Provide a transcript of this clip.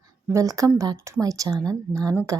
Welcome back to my channel. ನಾನು.